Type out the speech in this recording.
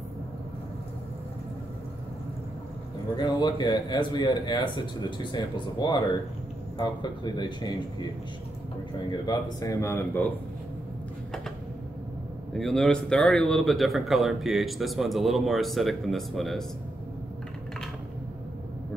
And we're going to look at, as we add acid to the two samples of water, how quickly they change pH. We're trying to get about the same amount in both. And you'll notice that they're already a little bit different color in pH. This one's a little more acidic than this one is. We're